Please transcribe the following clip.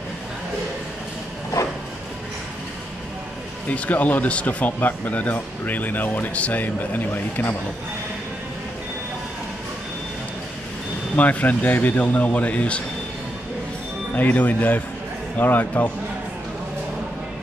It's got a lot of stuff on back, but I don't really know what it's saying. But anyway, you can have a look. My friend David will know what it is. How you doing, Dave? All right, pal.